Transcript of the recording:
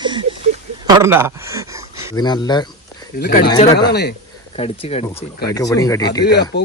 അവിടെ ഇത് നല്ല ഇത് കടിച്ചതാണ്. കടിച്ച് കടിച്ച്. ഇവിടെയും കടിയിട്ടാ.